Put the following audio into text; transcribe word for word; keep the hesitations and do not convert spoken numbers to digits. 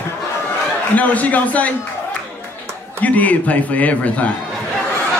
You know what she gonna say? You did pay for everything.